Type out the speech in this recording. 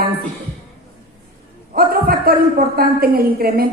Tránsito. Otro factor importante en el incremento